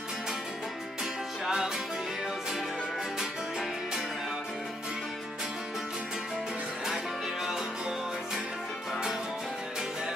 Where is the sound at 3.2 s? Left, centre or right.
Centre.